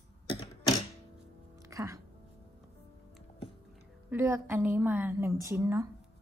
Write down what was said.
ค่ะ เลือกอันนี้มา1ชิ้นเนาะ